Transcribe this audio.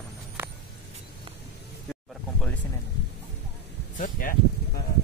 Berkumpul di sini nih. Sut ya. Kita.